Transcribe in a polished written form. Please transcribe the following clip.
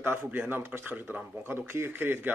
تعرفوا بلي هنا ما تقدرش تخرج دراهم بنكا. Donc كي كريت كاع.